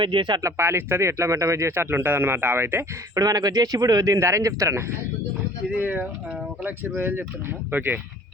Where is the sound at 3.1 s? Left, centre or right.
Right.